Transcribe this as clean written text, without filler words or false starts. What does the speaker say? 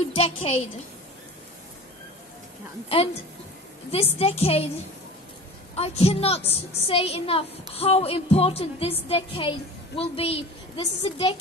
Decade. And this decade, I cannot say enough how important this decade will be. This is a decade.